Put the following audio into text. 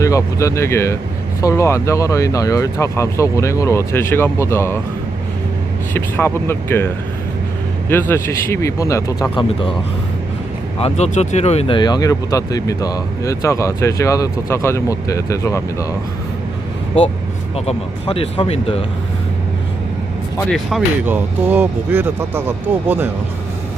저희가 부전역에 선로 안정으로 인한 열차 감속 운행으로 제 시간보다 14분 늦게 6시 12분에 도착합니다. 안전조치로 인해 양해를 부탁드립니다. 열차가 제 시간에 도착하지 못해 죄송합니다. 어? 잠깐만, 8이 3인데 8이 3이 이거 또 목요일에 탔다가 또 보네요.